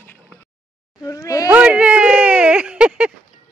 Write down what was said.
Hurray!